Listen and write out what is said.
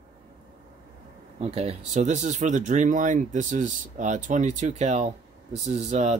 Okay, so this is for the Dreamline. This is 22 cal. This is